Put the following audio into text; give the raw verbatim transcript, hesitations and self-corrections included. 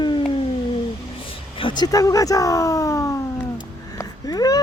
같이 타고 가자.